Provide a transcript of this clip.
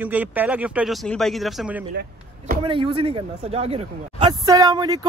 क्योंकि ये पहला गिफ्ट है जो सुनील भाई की तरफ से मुझे मिला है। इसको मैंने यूज़ ही नहीं करना, सजा के रखूंगा। अस्सलाम वालेकुम।